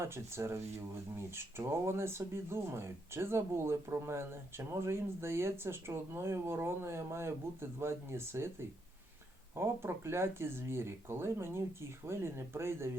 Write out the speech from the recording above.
Значиться, ревів ведмідь, що вони собі думають? Чи забули про мене, чи, може, їм здається, що одною вороною я маю бути 2 дні ситий? О, прокляті звірі, коли мені в тій хвилі не прийде.